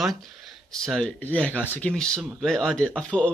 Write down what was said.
So yeah guys, so give me some great ideas. I thought.